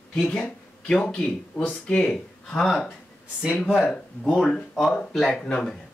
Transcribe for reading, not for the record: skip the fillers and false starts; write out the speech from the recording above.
ठीक है, क्योंकि उसके हाथ सिल्वर, गोल्ड और प्लेटिनम है।